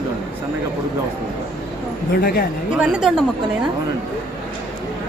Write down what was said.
సన్నగా పొడుగ్గా వస్తుంది. దొండకాయ. ఇవన్నీ దొండ మొక్కలేనా? అవునండి.